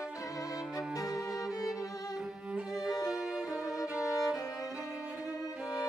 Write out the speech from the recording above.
(no speech)